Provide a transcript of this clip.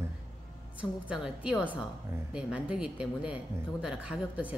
청국장을 띄워서 네, 만들기 때문에 더군다나 가격도 제가.